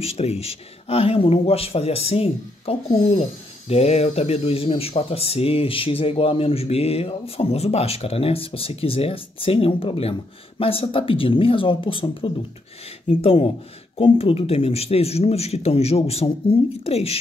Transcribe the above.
3. Ah, Remo, não gosto de fazer assim? Calcula. Delta B2 menos 4AC, x é igual a menos b, o famoso Bhaskara, né? Se você quiser, sem nenhum problema. Mas você está pedindo, me resolve por soma produto. Então, ó, como o produto é menos 3, os números que estão em jogo são 1 e 3.